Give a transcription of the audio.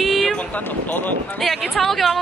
Y aquí estamos, que vamos.